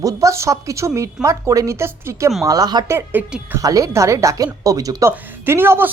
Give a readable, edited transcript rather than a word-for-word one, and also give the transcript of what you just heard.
বুধবার সবকিছু মিটমাট করে নিতে স্ত্রীকে মালাহাটের একটি খালের ধারে ডাকেন অভিযুক্ত। তিনি অবশ্য।